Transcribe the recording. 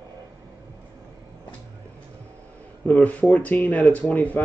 Number 14 out of 25.